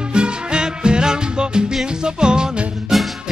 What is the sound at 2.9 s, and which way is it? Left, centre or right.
Music, centre.